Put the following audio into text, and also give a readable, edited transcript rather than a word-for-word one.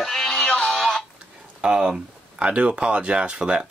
I do apologize for that.